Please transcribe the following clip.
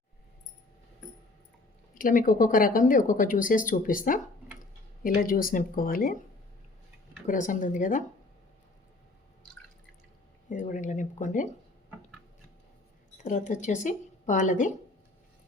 ఇట్లా మీకు ఒక్కొక్క రకంది ఒక్కొక్క జ్యూసెస్ చూపిస్తా. ఇలా జ్యూస్ నింపుకోవాలి. రసం ఉంది కదా, ఇది కూడా ఇలా నింపుకోండి. తర్వాత వచ్చేసి పాలది.